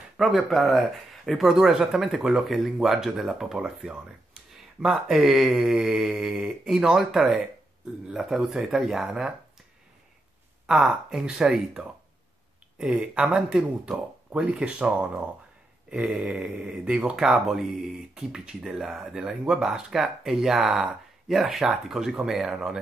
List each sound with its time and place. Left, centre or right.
0.2 s speech: centre
1.5 s speech: centre
10.7 s speech: centre
17.2 s speech: centre